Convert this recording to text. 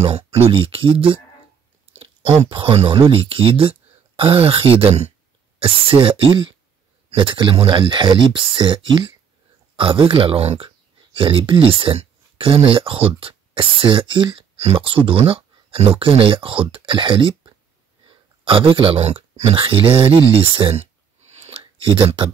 Le liquide, en prenant le liquide، آخذا السائل، نتكلم هنا عن الحليب السائل، avec la langue، يعني باللسان. كان يأخذ السائل، المقصود هنا أنه كان يأخذ الحليب avec la langue، من خلال اللسان. إذا.